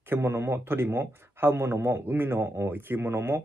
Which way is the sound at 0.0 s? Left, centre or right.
Right.